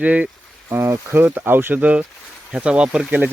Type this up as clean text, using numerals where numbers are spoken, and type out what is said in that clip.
जे खत, औषधं ह्याचा वापर केल्याच्या.